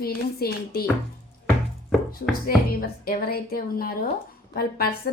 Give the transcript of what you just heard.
Feelings ఏంటి? చూసే viewers ఎవరైతే ఉన్నారో వాళ్ళ పర్సన్.